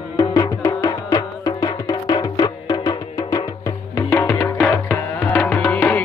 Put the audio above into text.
(no speech)